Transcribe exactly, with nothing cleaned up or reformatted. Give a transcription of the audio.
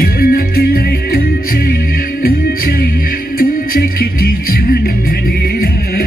यो नातिलाई कुन चाहिँ कुन चाहिँ कुन चाहिँ केटी छन् भनेर।